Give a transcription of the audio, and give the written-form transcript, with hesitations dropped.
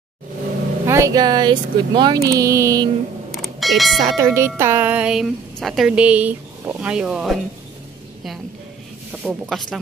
Hi guys! Good morning! It's Saturday time. Saturday po ngayon. Yan. Kapubukas lang.